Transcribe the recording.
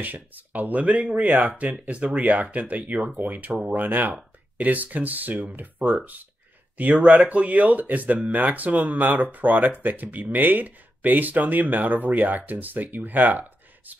A limiting reactant is the reactant that you're going to run out. It is consumed first. Theoretical yield is the maximum amount of product that can be made based on the amount of reactants that you have.